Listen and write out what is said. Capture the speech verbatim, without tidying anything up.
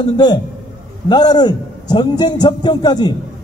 는데 나라를 전쟁 접경까지.